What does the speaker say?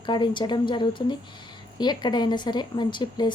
కడించడం జరుగుతుంది. ఎక్కడైనా సరే మంచి ప్లేస్.